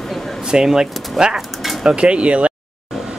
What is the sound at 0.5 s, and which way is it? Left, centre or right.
Speech, centre.